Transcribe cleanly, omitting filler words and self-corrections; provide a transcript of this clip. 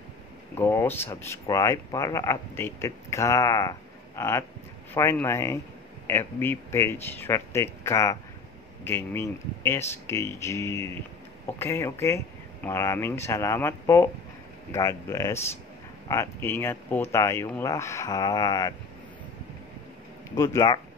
Go subscribe para updated ka. At find my FB page, Swerte Ka Gaming SKG. Okay. Maraming salamat po. God bless. At ingat po tayong lahat. Good luck.